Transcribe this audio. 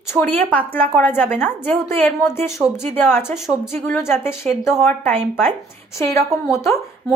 ছড়িয়ে পাতলা করা যাবে না, যেহেতু এর মধ্যে সবজি দেওয়া আছে, সবজিগুলো যাতে সেদ্ধ হওয়ার টাইম পায় সেই রকম মতো।